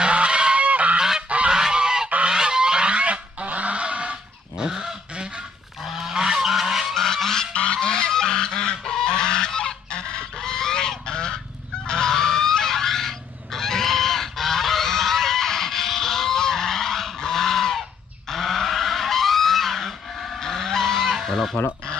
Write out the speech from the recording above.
พอแล้ว พอแล้ว